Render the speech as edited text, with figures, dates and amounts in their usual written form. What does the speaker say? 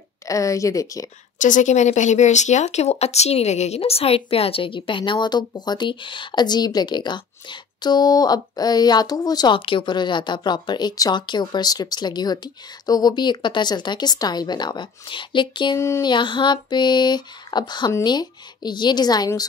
ये देखिए, जैसे कि मैंने पहले भी अर्ज़ किया कि वो अच्छी नहीं लगेगी ना, साइड पे आ जाएगी, पहना हुआ तो बहुत ही अजीब लगेगा। तो अब या तो वो चौक के ऊपर हो जाता, प्रॉपर एक चौक के ऊपर स्ट्रिप्स लगी होती तो वो भी एक पता चलता है कि स्टाइल बना हुआ है। लेकिन यहाँ पे अब हमने ये डिज़ाइनिंग।